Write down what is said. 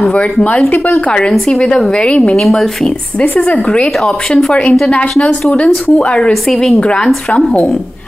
Convert multiple currency with a very minimal fees. This is a great option for international students who are receiving grants from home.